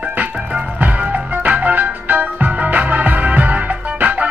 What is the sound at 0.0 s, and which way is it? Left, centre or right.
Music, right.